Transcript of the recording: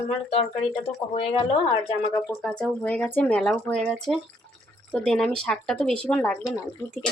আমার তরকারিটা তো হয়ে গেল, আর জামা কাপড় কাচাও হয়ে গেছে, মেলাও হয়ে গেছে। তো দেন আমি শাকটা তো বেশিক্ষণ লাগবে না, 2 থেকে।